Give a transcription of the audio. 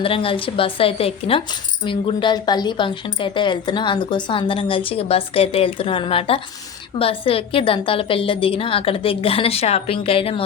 అందరం కలిసి బస్సు అయితే ఎక్కినాం. మేము గుండ్రాజుపల్లి ఫంక్షన్కి అయితే వెళ్తున్నాం. అందుకోసం అందరం కలిసి బస్సుకి అయితే వెళ్తున్నాం అనమాట. బస్సు ఎక్కి దంతాలపల్లిలో దిగినాం. అక్కడ దిగ్గానే షాపింగ్కి అయితే.